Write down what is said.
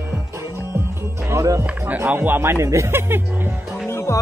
เอาเด้อ เอา กูเอาไม้หนึ่งดิ